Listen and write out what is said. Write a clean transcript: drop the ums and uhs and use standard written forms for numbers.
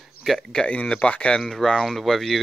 Getting the back end round, whether you're